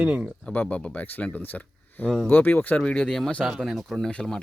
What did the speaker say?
అబ్బాబ్బాబ్బా, excellent ఉంది sir. Gopi, ఒకసారి video తీయమ్మా, సార్తో నేను ఒక 2 నిమిషాలు మాట్లాడు.